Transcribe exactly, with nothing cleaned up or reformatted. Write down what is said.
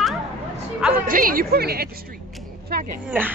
I look Jean, you pointing it at the street. Try again.